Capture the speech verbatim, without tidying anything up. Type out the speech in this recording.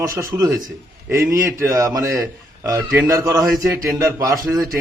সংস্কার শুরু হয়েছে। এই নিয়ে আহ, মানে টেন্ডার করা হয়েছে, টেন্ডার পাস হয়েছে।